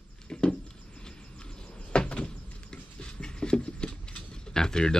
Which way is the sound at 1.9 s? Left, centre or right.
Left.